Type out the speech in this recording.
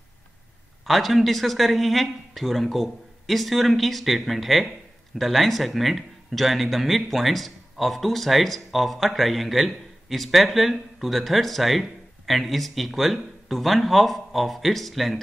आज हम डिस्कस कर रहे हैं थ्योरम को। इस थ्योरम की स्टेटमेंट है, the line segment joining the mid points of two sides of a triangle is parallel to the third side and is equal to 1/2 of its length.